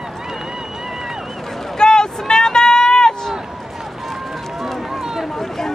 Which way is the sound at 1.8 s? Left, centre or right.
Left.